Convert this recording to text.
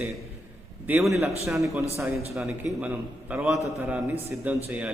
దేవుని లక్ష్యాన్ని కొనసాగించడానికి మనం తర్వాత తరాన్ని సిద్ధం చేయాలి.